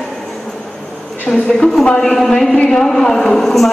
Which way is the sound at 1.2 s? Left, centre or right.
Centre.